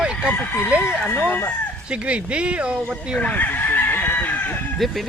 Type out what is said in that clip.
Ikaw pipili, ano? Si Greedy o what do you want? Di, pili.